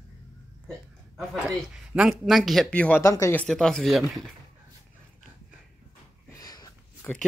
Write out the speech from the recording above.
Nang kihetpi ho dang ka status ve am. Ka.